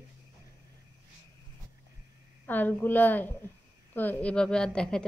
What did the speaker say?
আরগুলা তো এভাবে আর দেখাইতে।